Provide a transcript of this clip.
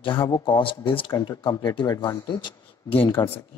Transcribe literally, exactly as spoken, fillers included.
जहां वो cost based competitive advantage gain कर सकें।